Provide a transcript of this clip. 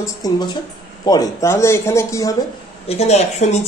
বলছে 3 বছর পরে। তাহলে এখানে কি হবে? এখানে 100 নিচে।